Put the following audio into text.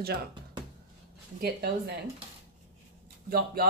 Jump. Get those in. Y'all.